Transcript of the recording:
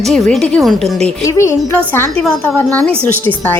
వీటికి ఉంటుంది. ఇవి ఇంట్లో శాంతి వాతావరణాన్ని సృష్టిస్తాయి.